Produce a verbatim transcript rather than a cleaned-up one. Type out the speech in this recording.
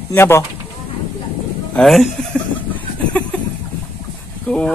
Ini apa? Eh?